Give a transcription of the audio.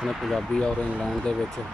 اپنے پنجابی آ اور انگلینڈ دے وچ۔